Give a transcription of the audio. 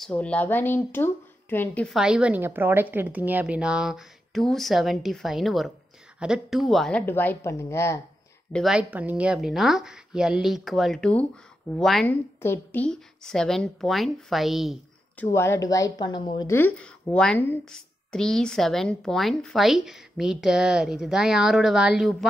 So 11 into 25 நீங்கள் product எடுத்தீங்க அப்படின்னா 275னு வரும். அதை 2ஆல் டிவைட் பண்ணுங்கள். டிவைட் பண்ணீங்க அப்படின்னா L equal to 137.5. 2ஆல் divide பண்ணும்பொழுது 137.5 மீட்டர். இதுதான் யாரோட வேல்யூப்பா?